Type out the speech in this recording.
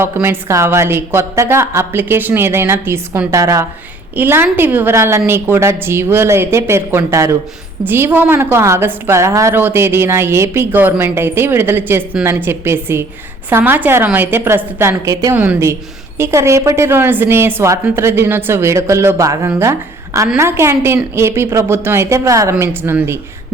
Documents కావాలి, కొత్తగా application ఏదైనా తీసుకుంటారా, ఇలాంటి వివరాలన్నీ కూడా జీవోలో అయితే పేర్కొంటారు. జీవో మనకు ఆగస్టు 16వ తేదీన ఏపీ గవర్నమెంట్ అయితే విడుదల చేస్తుందని చెప్పేసి సమాచారం అయితే ప్రస్తుతానికైతే ఉంది. ఇక రేపటి రోజునే స్వాతంత్ర దినోత్సవ వేడుకల్లో భాగంగా అన్నా క్యాంటీన్ ఏపీ ప్రభుత్వం అయితే ప్రారంభించనుంది.